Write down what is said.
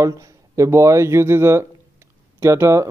A boy uses a